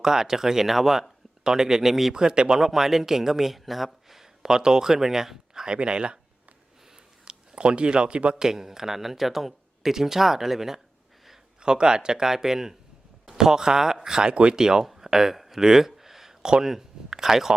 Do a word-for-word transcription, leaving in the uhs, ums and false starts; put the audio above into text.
ก็อาจจะเคยเห็นนะครับว่าตอนเด็กๆเนี่ยมีเพื่อนเตะบอลมากมายเล่นเก่งก็มีนะครับ พอโตขึ้นเป็นไงหายไปไหนล่ะ คนที่เราคิดว่าเก่งขนาดนั้นจะต้องติดทีมชาติอะไรแบบนี้ เขาก็อาจจะกลายเป็น พ่อค้าขายก๋วยเตี๋ยว เออ หรือ คนขายของ